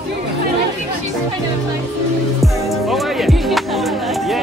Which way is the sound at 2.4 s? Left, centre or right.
Centre.